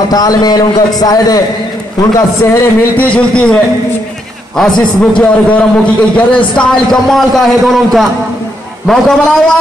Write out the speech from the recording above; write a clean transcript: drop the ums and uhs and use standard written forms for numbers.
तालमेल उनका शायद है, उनका चेहरे मिलती जुलती है। आशीष मुखी और गौरव मुखी के स्टाइल कमाल का है दोनों का। मौका बना हुआ।